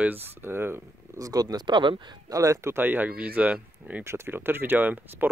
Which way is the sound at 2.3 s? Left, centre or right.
Right.